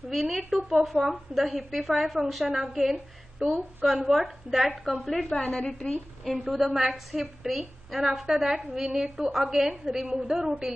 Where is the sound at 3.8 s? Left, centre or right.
Centre.